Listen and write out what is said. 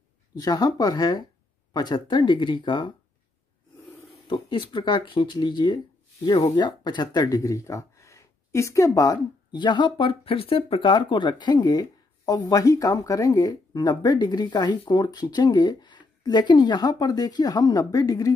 यहाँ पर है 75 डिग्री का, तो इस प्रकार खींच लीजिए, ये हो गया 75 डिग्री का। इसके बाद यहाँ पर फिर से प्रकार को रखेंगे और वही काम करेंगे, 90 डिग्री का ही कोण खींचेंगे, लेकिन यहाँ पर देखिए हम 90 डिग्री।